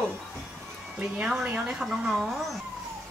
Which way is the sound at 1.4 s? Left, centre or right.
Centre.